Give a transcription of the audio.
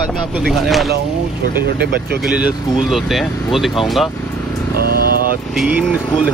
आज मैं आपको दिखाने वाला हूँ छोटे छोटे बच्चों के लिए जो स्कूल होते हैं वो दिखाऊंगा। 3 स्कूल।